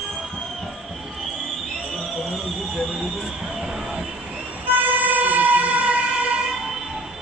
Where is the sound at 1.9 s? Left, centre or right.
Centre.